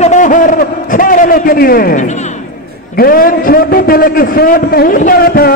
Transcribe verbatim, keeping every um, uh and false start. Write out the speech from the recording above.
बाहर छह रनों के लिए। गेंद छोटी थी लेकिन शॉट बहुत बड़ा था।